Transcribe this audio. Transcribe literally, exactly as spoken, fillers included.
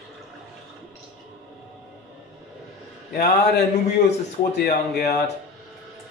Ja, der Nubius ist tot gegangen, Gerd.